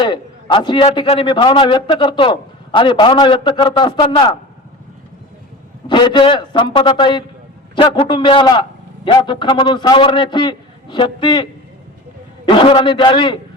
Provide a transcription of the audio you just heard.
अशी या ठिकाणी मी भावना व्यक्त करतो. आणि भावना व्यक्त करत असताना जे जे संपदाताईच्या कुटुंबियाला या दुःखामधून सावरण्याची शक्ती ईश्वराने द्यावी.